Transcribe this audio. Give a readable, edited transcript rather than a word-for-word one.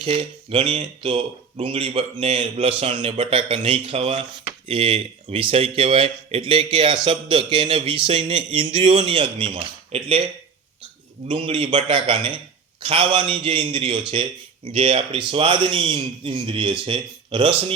ગણીએ તો ડુંગળી ને લસણ ને બટાકા નહીં ખાવા એ વિષય કહેવાય. એટલે કે આ શબ્દ કે એને વિષયને ઇન્દ્રિયોની અગ્નિમાં, એટલે ડુંગળી બટાકાને ખાવાની જે ઇન્દ્રિયો છે, જે આપણી સ્વાદની ઇન્દ્રિય છે, રસની.